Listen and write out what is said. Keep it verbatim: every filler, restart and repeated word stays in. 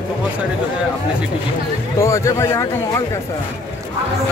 बहुत सारे जो है अपने सिटी के। तो अजय भाई, यहाँ का माहौल कैसा है?